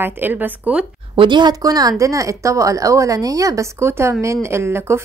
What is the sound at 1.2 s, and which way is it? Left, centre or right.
Speech, right.